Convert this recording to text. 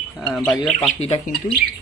বাজিগার পাখিটা কিন্তু।